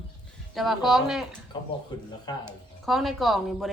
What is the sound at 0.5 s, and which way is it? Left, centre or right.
Speech, centre.